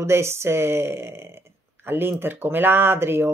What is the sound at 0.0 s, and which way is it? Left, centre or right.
A woman's voice, right.